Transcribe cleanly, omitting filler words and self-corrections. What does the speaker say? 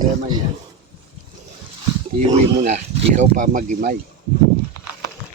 Problema niyan, iuwi mo na, ikaw pa magimay.